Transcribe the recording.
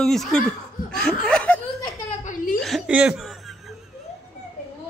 Biscuit. A.